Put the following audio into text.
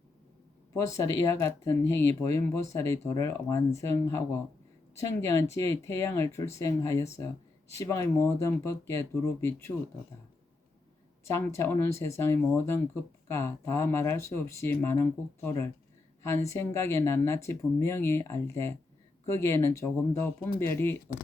보살의 이와 같은 행위 보현보살의 도를 완성하고 청정한 지혜의 태양을 출생하여서 시방의 모든 법계 두루 비추도다. 장차 오는 세상의 모든 급과 다 말할 수 없이 많은 국토를 한 생각에 낱낱이 분명히 알되 거기에는 조금도 분별이 없다.